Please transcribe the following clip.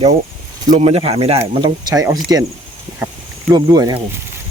ดี๋ยวลมมันจะผ่านไม่ได้ มันต้องใช้ออกซิเจนนะครับร่วมด้วยนะครับผม